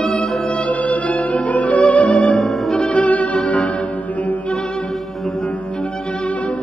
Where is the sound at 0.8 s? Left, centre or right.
Left.